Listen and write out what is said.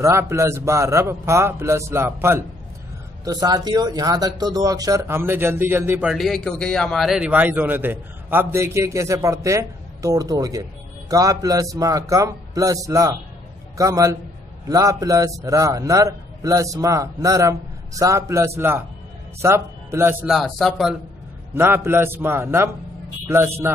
रा प्लस बा रब, फा प्लस ला फल। तो साथियों यहाँ तक तो दो अक्षर हमने जल्दी जल्दी पढ़ लिए क्योंकि ये हमारे रिवाइज होने थे। अब देखिए कैसे पढ़ते हैं तोड़ तोड़ के। का प्लस मा कम प्लस ला कमल, ला प्लस रा नर प्लस मा नरम, सा प्लस ला सब प्लस ला सफल, ना प्लस मा नम प्लस ना।